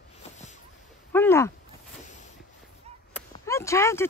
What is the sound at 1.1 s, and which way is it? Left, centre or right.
Speech, centre.